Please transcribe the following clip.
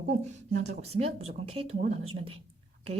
거고, 배상자가 없으면 무조건 K통으로 나눠주면 돼. 오케이.